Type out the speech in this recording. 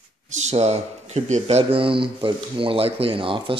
This could be a bedroom, but more likely an office.